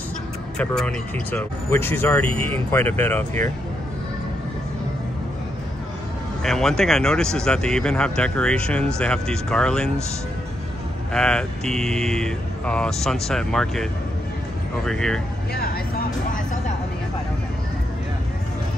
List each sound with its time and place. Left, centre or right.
0.6 s speech: centre
6.4 s speech: centre
11.1 s speech: centre
14.9 s speech: centre
15.5 s speech: left